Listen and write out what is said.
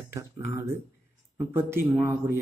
Chapter 4 33வது.